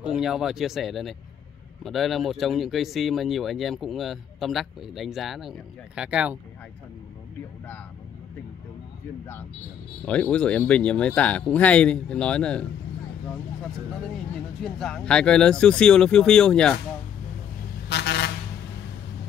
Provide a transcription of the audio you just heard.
Cùng nhau vào chia sẻ đây này. Mà đây là một trong những cây si mà nhiều anh em cũng tâm đắc, đánh giá là khá cao. Hai thân nó điệu đà, nó tình tứ duyên dáng. Đấy, úi rồi em Bình em mới tả cũng hay đi, phải nói là thật sự nó nhìn nó duyên dáng. Hai cây nó siêu siêu, nó phiêu phiêu nhỉ.